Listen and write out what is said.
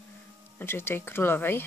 Znaczy tej królowej.